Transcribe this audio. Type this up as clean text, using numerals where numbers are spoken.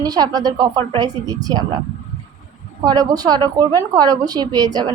জিনিস আপনাদেরকে অফার প্রাইসে দিচ্ছি আমরা। ঘরে বসে অর্ডার করবেন, ঘরে বসেই পেয়ে যাবেন।